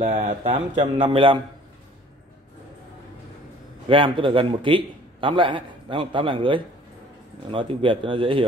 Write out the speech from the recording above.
Là 855 gram, tức là gần 1 kg, 8 lạng ấy, 8 lạng rưỡi. Nói tiếng Việt cho nó dễ hiểu.